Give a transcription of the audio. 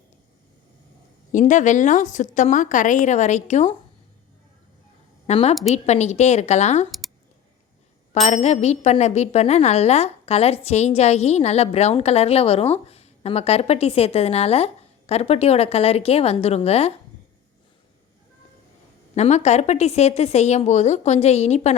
இந்த வெல்லம் சுத்தமாக கரையிற வரைக்கும் நம்ம பீட் பண்ணிக்கிட்டே இருக்கலாம். பாருங்கள், பீட் பண்ண பீட் பண்ண நல்லா கலர் சேஞ்ச் ஆகி நல்லா ப்ரௌன் கலரில் வரும். நம்ம கருப்பட்டி சேர்த்ததுனால கருப்பட்டியோட கலருக்கே வந்துருங்க. நம்ம கருப்பட்டி சேர்த்து செய்யும்போது கொஞ்சம் இனிப்பை.